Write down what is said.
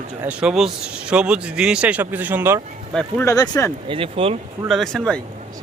সবুজ সবুজ জিনিসটাই সবকিছু সুন্দর। ভাই ফুলটা দেখছেন? এই যে ফুল, ফুলটা দেখছেন ভাই?